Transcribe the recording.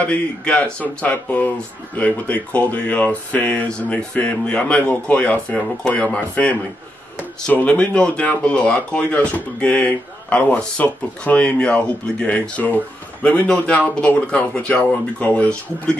Everybody got some type of, like, what they call their fans and their family. I'm not even gonna call y'all family. I'm gonna call y'all my family. So let me know down below. I call you guys Hoopla Gang. I don't want to self-proclaim y'all Hoopla Gang. So let me know down below in the comments what y'all want to be called, as Hoopla.